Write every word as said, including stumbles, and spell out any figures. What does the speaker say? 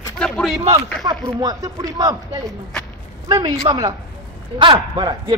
C'est pour imam, c'est pas pour moi, c'est pour imam. Quel imam? Même imam là. Ah, voilà.